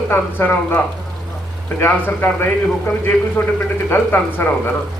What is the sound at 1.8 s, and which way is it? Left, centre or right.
Speech, left.